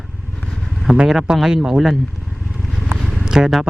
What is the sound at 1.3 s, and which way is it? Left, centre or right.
Speech, centre.